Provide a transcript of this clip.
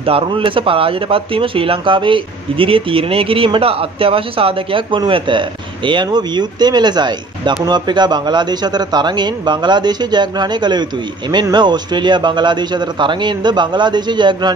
දරුණු ලෙස පරාජයට පත්වීම ශ්‍රී ලංකාවේ ඉදිරිය තීරණය කිරීමට අත්‍යවශ්‍ය සාධකයක් වනු ඇත. ඒ අනුව විය යුත්තේ මෙලෙසයි. දකුණු අප්‍රිකා බංගලාදේශ අතර තරඟයෙන් බංගලාදේශය ජයග්‍රහණය කළ යුතුයි. එමෙන්ම ඕස්ට්‍රේලියා බංගලාදේශ අතර තරඟයෙන්ද බංගලාදේශය ජයග්‍රහණය